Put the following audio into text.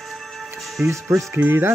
He's frisky,